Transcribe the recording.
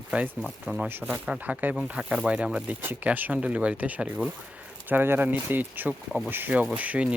Price মাত্র 900 টাকা। ঢাকা এবং ঢাকার বাইরে আমরা দিচ্ছি ক্যাশ অন ডেলিভারিতে শাড়িগুলো। যারা যারা নিতে ইচ্ছুক অবশ্যই অবশ্যই।